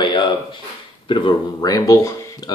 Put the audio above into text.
Bit of a ramble.